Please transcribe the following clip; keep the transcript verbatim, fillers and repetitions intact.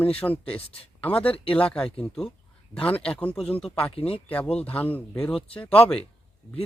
Germination test. আমাদের এলাকায় কিন্তু ধান এখন পর্যন্ত পাকিনি, কেবল ধান বের হচ্ছে। তবে।